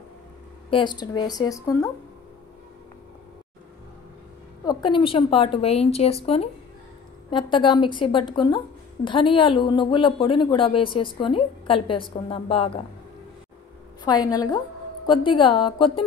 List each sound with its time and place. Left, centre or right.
0.7 s a woman's voice: centre
4.6 s a woman's voice: centre
14.0 s a woman's voice: centre